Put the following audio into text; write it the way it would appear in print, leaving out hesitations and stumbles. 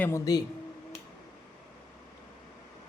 ఉంది?